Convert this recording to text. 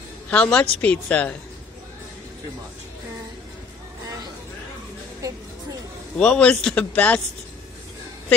How much pizza? Too much. 15. What was the best